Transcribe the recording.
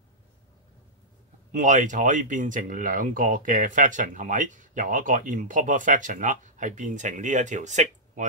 咁我哋就可以變成兩個嘅 fraction，係咪？由一個 improper fraction 啦，係變成呢一條式。我。